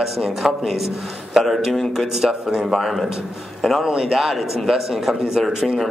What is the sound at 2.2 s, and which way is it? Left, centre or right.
Speech, right.